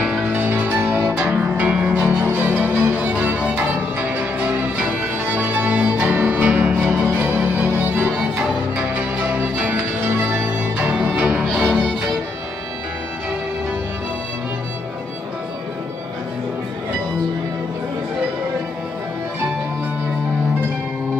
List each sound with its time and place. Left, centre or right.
0.3 s music: right
2.0 s music: right
2.3 s music: centre
8.4 s music: centre